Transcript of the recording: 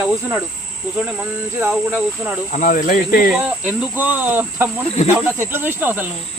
కూర్చున్నాడు, కూర్చుంటే మంచి తాగకుండా కూర్చున్నాడు. అన్న అది ఎలా ఇట్టి? ఎందుకో తమ్ముడికి డౌట్. అసలు ఎట్లా చూసినావు అసలు నువ్వు?